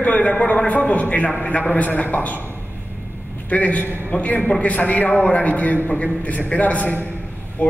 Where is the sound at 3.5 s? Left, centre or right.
Left.